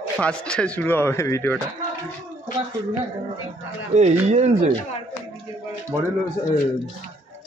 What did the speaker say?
ফার্স্টে শুরু হবে ভিডিওটা। এই ইয়েন যে বডি।